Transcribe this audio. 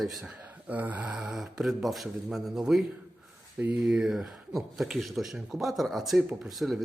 Все. Придбавши від мене новий і, ну, такий же точно інкубатор, а цей попросили.